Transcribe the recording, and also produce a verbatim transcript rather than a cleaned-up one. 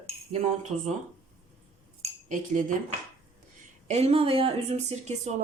Limon tuzu ekledim. Elma veya üzüm sirkesi olan